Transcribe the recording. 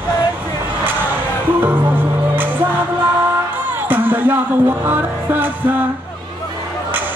တန်တရားဘဝဆက်ဆက်။